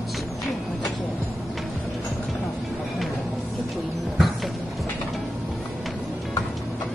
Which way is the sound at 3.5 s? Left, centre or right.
Centre.